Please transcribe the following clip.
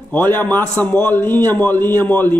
Olha a massa molinha, molinha, molinha.